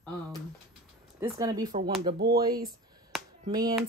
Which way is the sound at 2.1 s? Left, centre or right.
Right.